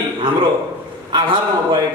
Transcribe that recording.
हाम्रो आधारमा भएको।